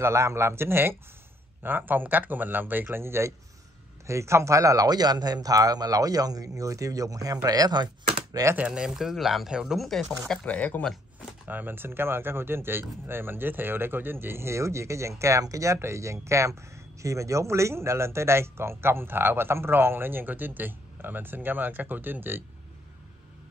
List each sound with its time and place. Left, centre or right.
0.0 s speech: right
7.4 s speech: right
8.3 s speech: right
8.5 s speech: centre
9.5 s speech: centre
9.8 s speech: centre
10.4 s speech: left
11.4 s speech: right